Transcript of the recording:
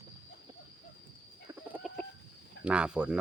หน้าฝน